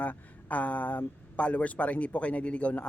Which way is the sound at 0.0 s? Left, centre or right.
Left.